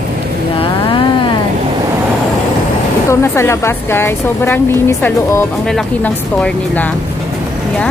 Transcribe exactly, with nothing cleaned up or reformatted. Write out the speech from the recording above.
Yan. Ito na sa labas, guys. Sobrang linis sa loob. Ang lalaki ng store nila. Yan.